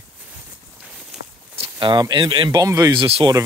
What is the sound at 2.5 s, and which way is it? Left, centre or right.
Speech, right.